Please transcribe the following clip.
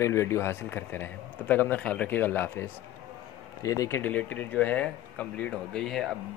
Video हासिल करते रहें। तब तक अपना ख्याल रखिएगा, अल्लाह हाफिज़। तो ये देखिए डिलीट जो है कंप्लीट हो गई है। अब।